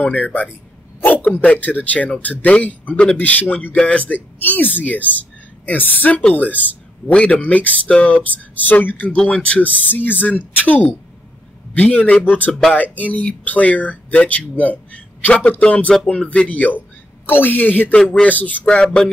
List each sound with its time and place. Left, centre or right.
0.0 s speech: left
3.8 s speech: left
4.1 s speech: left
7.1 s speech: left
9.1 s speech: left
9.6 s speech: left
14.9 s a sound: left
15.6 s speech: left
17.3 s speech: left
19.0 s speech: left